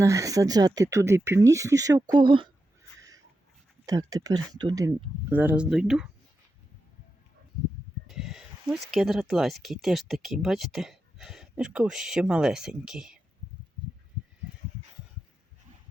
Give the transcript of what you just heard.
Саджати туди північніше в кого. Так, тепер туди зараз дойду. Ось кедр атласький, теж такий, бачите, ще малесенький.